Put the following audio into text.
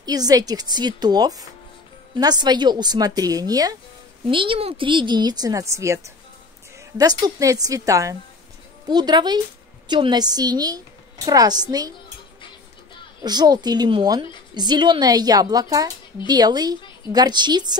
Из этих цветов на свое усмотрение минимум 3 единицы на цвет. Доступные цвета: пудровый, темно-синий, красный, желтый лимон, зеленое яблоко, белый, горчица.